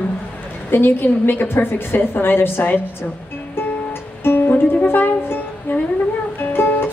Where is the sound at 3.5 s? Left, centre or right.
Left.